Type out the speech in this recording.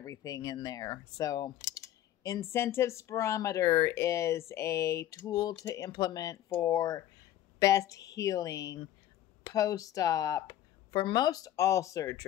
Everything in there. So incentive spirometer is a tool to implement for best healing post-op for most all surgery.